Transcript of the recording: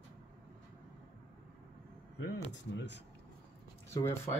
Yeah, it's nice. So we have five.